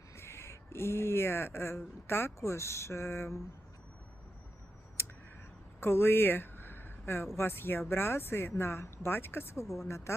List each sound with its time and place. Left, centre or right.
0.2 s speech: left
5.8 s a sound: left
7.3 s speech: left